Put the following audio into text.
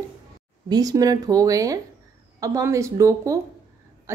20 minute हो गए हैं। अब हम इस डो को